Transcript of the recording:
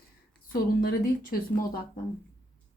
Sorunlara değil çözüme odaklanın.